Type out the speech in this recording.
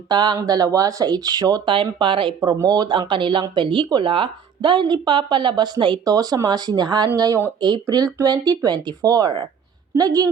Ang dalawa sa It's Showtime para i-promote ang kanilang pelikula dahil ipapalabas na ito sa mga sinehan ngayong April 2024. Naging